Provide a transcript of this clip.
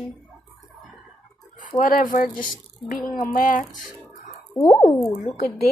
Whatever, just being a match. Ooh, look at this.